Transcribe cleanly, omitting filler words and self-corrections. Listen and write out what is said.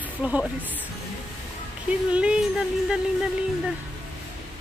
Flores. Que linda, linda, linda, linda.